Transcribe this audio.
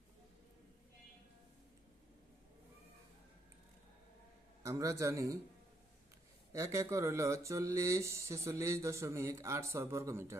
আমরা জানি 1 একর হলো 46.86 বর্গমিটার।